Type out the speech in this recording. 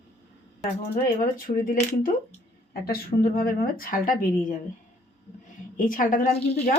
দেখো বন্ধুরা, এভাবে ছুরি দিলে কিন্তু একটা সুন্দরভাবে এভাবে ছালটা বেরিয়ে যাবে। এই ছালটা ধরে আমি কিন্তু যা।